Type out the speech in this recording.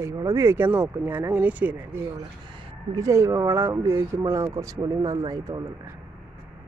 ജൈവവളം ഉപയോഗിക്കാൻ നോക്കും. ഞാനങ്ങനെ ചെയ്യുന്നത് ജൈവവളം. എനിക്ക് ജൈവവളം ഉപയോഗിക്കുമ്പോഴാണ് കുറച്ചും കൂടി നന്നായി തോന്നുന്നത്.